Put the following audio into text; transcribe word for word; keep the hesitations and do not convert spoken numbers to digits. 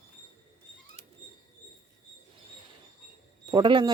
புடலங்காய்.